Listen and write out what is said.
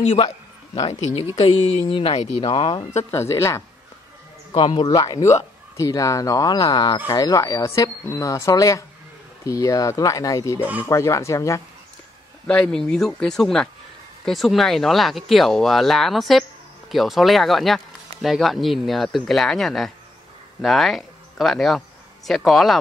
Như vậy. Đấy, thì những cái cây như này thì nó rất là dễ làm. Còn một loại nữa thì là nó là cái loại xếp so le. Thì cái loại này thì để mình quay cho bạn xem nhé. Đây mình ví dụ cái sung này. Cái sung này nó là cái kiểu lá nó xếp kiểu so le các bạn nhé. Đây các bạn nhìn từng cái lá nha này. Đấy, các bạn thấy không? Sẽ có là